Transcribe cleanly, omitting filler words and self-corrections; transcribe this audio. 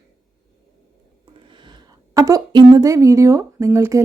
അപ്പോൾ ഇന്നത്തെ വീഡിയോ നിങ്ങൾക്ക്